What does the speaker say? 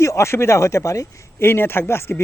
অসুবিধা হতে পারে, এই নিয়ে থাকবে আজকে।